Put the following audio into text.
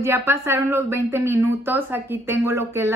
Ya pasaron los 20 minutos, aquí tengo lo que es la